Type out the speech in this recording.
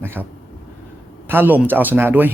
นะครับ ถ้าลมจะเอาชนะด้วย